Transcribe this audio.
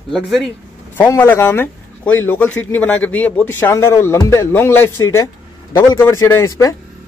Luxury form वाला काम है, कोई लोकल सीट नहीं बना कर दी है। बहुत ही शानदार और लंबे long life seat है, double cover seat है इस पे।